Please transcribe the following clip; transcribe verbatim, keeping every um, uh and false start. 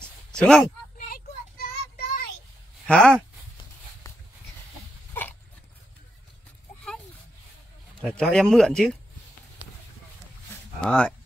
Sướng không? Hả? Là cho em mượn chứ. Rồi.